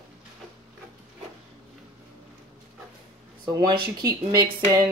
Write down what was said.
So once you keep mixing,